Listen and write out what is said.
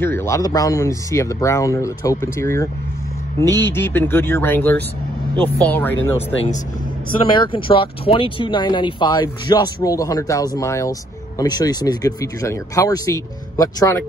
A lot of the brown ones you see have the brown or the taupe interior. Knee deep in Goodyear Wranglers. You'll fall right in those things. It's an American truck, 22,995, just rolled 100,000 miles. Let me show you some of these good features on here. Power seat, electronic.